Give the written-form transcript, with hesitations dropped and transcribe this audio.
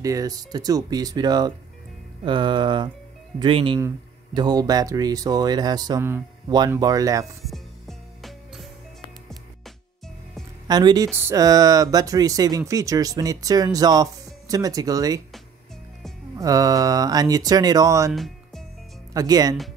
This Tattopies without draining the whole battery, so it has some one bar left. And with its battery saving features, when it turns off automatically and you turn it on again,